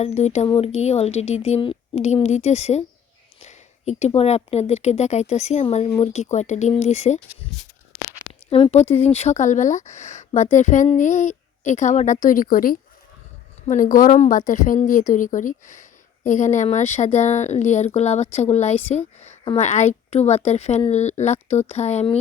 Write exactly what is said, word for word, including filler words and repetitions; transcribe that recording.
দুইটা মুরগি অলরেডি ডিম ডিম দিতেছে। একটু পরে আপনাদেরকে দেখাইতেছি আমার মুরগি কয়টা ডিম দিছে। আমি প্রতিদিন সকালবেলা ভাতের ফ্যান দিয়ে এই খাবারটা তৈরি করি, মানে গরম ভাতের ফ্যান দিয়ে তৈরি করি। এখানে আমার সাদা লেয়ারগুলা বাচ্চাগুলো আইছে, আমার আরেকটু ভাতের ফ্যান লাগতো, তাই আমি।